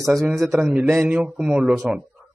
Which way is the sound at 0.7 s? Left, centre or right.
Centre.